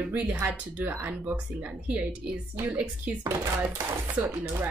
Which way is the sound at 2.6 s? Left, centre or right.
Right.